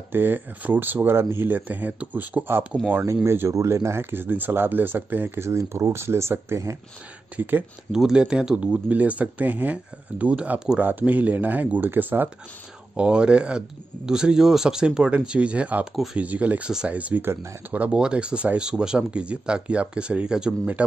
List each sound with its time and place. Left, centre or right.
0.1 s speech: right
3.3 s speech: right
5.5 s speech: right
7.3 s speech: right
7.9 s speech: centre; by 12.3 s right
12.9 s speech: centre
17.2 s speech: right
17.6 s speech: right